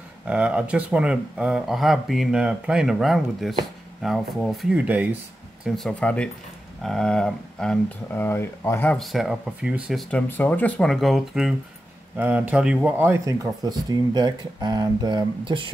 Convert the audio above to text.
I just want to, I have been playing around with this now for a few days since I've had it, and I have set up a few systems. So I just want to go through and tell you what I think of the Steam Deck and just